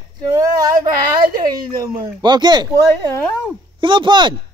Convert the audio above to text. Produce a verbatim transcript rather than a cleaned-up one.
Tô lavado ainda, mano. Vai o quê? Pode não. Que não pode?